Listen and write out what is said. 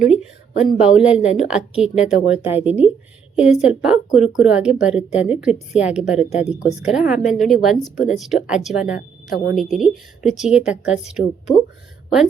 ನೋಡಿ, ಒಂದು ಬೌಲಲ್ಲಿ ನಾನು ಅಕ್ಕಿ ಹಿಟ್ಟನ್ನ ತೊಗೊಳ್ತಾ ಇದ್ದೀನಿ. ಇದು ಸ್ವಲ್ಪ ಕುರುಕುರು ಆಗಿ ಬರುತ್ತೆ, ಅಂದರೆ ಕ್ರಿಪ್ಸಿಯಾಗಿ ಬರುತ್ತೆ, ಅದಕ್ಕೋಸ್ಕರ. ಆಮೇಲೆ ನೋಡಿ, 1 ಸ್ಪೂನಷ್ಟು ಅಜ್ವಾನ ತೊಗೊಂಡಿದ್ದೀನಿ, ರುಚಿಗೆ ತಕ್ಕಷ್ಟು ಉಪ್ಪು, 1.